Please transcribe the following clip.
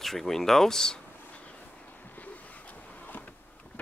Electric windows.